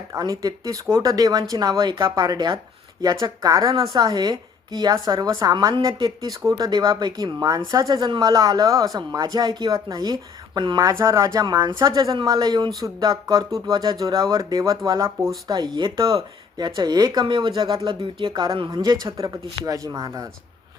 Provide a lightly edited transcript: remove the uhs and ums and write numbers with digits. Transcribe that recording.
आणि 33 कोट देवांची नावं एका पारड्यात. याचं कारण असं आहे की या सर्वसामान्य 33 कोट देवापैकी माणसाच्या जन्माला आलं असं माझ्या ऐकिवात नाही, पण माझा राजा माणसाच्या जन्माला येऊन सुद्धा कर्तृत्वाच्या जोरावर देवत्वाला पोहोचता येतं. याचं एकमेव जगातलं द्वितीय कारण म्हणजे छत्रपती शिवाजी महाराज.